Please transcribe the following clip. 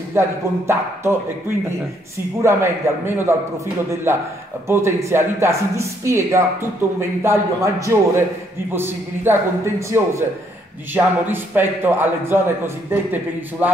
Di contatto e quindi sicuramente, almeno dal profilo della potenzialità, si dispiega tutto un ventaglio maggiore di possibilità contenziose, diciamo, rispetto alle zone cosiddette peninsulari.